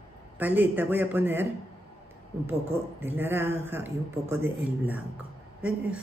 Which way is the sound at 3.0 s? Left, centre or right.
Centre.